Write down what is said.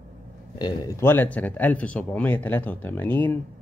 اتولد سنة 1783.